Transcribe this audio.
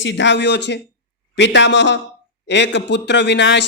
સીધાવ્યો છે. પિતામહ, એક પુત્ર વિનાશ.